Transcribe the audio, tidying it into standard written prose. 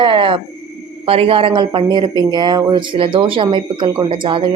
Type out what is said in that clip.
பரிகாரங்கள் பண்ணியிருப்பீங்க. ஒரு சில தோஷ அமைப்புகள் கொண்ட ஜாதக.